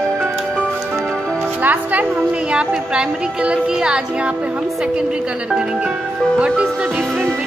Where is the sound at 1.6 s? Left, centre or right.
Right.